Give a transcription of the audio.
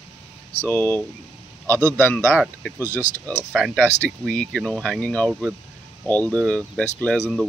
So other than that, it was just a fantastic week, you know, hanging out with all the best players in the